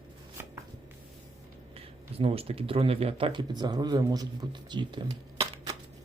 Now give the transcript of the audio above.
Знову ж таки, дронові атаки, під загрозою можуть бути діти.